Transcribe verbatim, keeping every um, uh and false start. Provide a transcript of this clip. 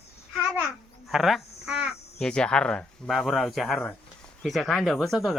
हरा. हर्रा. हा. याच्या हर्रा, बाबूरावच्या हर्रा. तिच्या खांद्यावर बसवतो का?